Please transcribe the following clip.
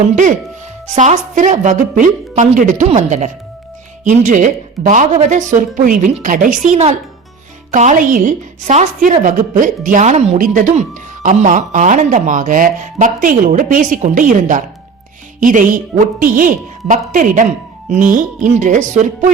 கொண்டு சாஸ்திர வகுப்பில் பங்கெடுத்தும் வந்தனர். இன்று பாகவத சொற்பொழிவின் கடைசி நாள். காலையில் சாஸ்திர வகுப்பு தியானம் முடிந்ததும் அம்மா ஆனந்தமாக பக்தைகளோடு பேசிக்கொண்டு இருந்தார். இதை ஒட்டியே பக்தரிடம், நீ இன்று